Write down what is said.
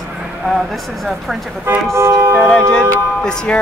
This is a print of a paste that I did this year.